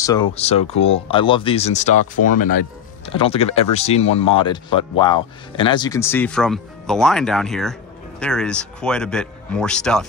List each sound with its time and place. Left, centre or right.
0.0 s speech: centre